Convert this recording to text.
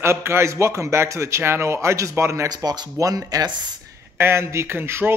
Up guys, welcome back to the channel. I just bought an Xbox One S and the controller.